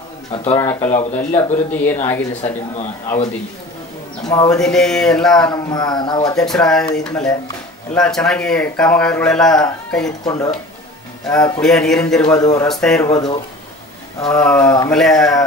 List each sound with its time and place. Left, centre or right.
0.3 s speech: left
4.2 s speech: centre
4.6 s speech: centre
5.5 s speech: centre
6.3 s speech: centre
10.2 s speech: centre
11.6 s speech: centre
13.1 s speech: centre
14.4 s speech: centre